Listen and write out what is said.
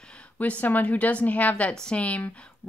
with someone who doesn't have that same